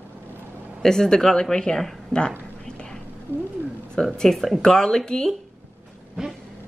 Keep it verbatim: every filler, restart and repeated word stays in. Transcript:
This is the garlic right here. That right there. Mm. So it tastes like garlicky.